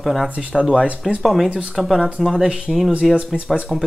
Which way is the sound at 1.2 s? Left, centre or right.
Centre.